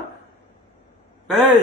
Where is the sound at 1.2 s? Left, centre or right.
Centre.